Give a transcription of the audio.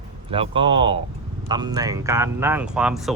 แล้วก็ตำแหน่งการนั่งความสู